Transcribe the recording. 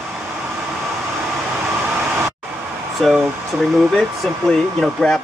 So to remove it, simply, grab